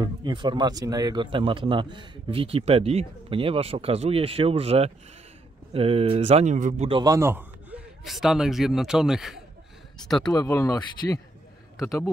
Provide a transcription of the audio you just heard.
Informacji na jego temat na Wikipedii, ponieważ okazuje się, że zanim wybudowano w Stanach Zjednoczonych Statuę Wolności, to to był